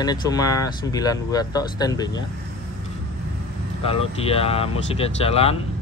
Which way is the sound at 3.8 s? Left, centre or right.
Centre.